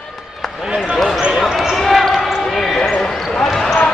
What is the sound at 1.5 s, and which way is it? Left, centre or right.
Basketball bounce, centre.